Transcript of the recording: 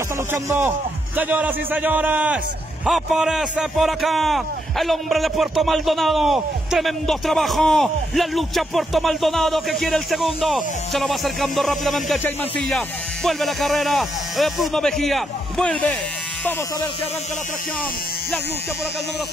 Está luchando, señoras y señores. Aparece por acá el hombre de Puerto Maldonado. Tremendo trabajo. La lucha Puerto Maldonado que quiere el segundo. Se lo va acercando rápidamente a Chay Mancilla. Vuelve la carrera. Bruno Mejía. Vuelve. Vamos a ver si arranca la tracción. La lucha por acá el número.